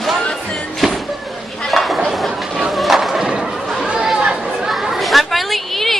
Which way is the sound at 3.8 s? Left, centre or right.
Centre.